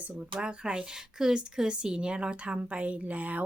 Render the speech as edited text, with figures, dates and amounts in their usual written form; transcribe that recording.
สมมติว่าใครคือสีเนี้ยเราทำไปแล้ว